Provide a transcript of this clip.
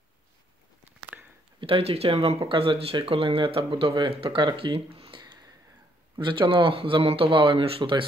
Witajcie, chciałem Wam pokazać dzisiaj kolejny etap budowy tokarki. Wrzeciono zamontowałem już tutaj.